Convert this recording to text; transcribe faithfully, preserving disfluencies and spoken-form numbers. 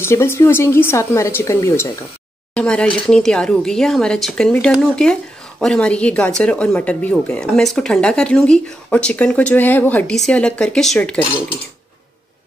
Vegetables भी हो जाएंगी, साथ हमारा चिकन भी हो जाएगा। हमारा यखनी तैयार हो गई है, हमारा चिकन भी डन हो गया है और हमारी ये गाजर और मटर भी हो गए हैं। अब मैं इसको ठंडा कर लूँगी और चिकन को जो है वो हड्डी से अलग करके श्रेड कर लूँगी।